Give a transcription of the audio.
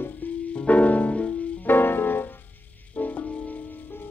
(no speech)